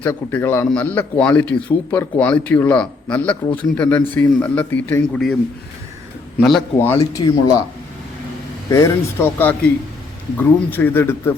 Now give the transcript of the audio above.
കുട്ടികളാണ്. നല്ല quality, super ക്വാളിറ്റിയുള്ള, നല്ല ക്രോസിംഗ് ടെൻഡൻസിയും നല്ല തീറ്റയും കുടിയും നല്ല ക്വാളിറ്റിയുമുള്ള പേരന്റ് സ്റ്റോക്കാക്കി ഗ്രൂം ചെയ്തെടുത്ത്.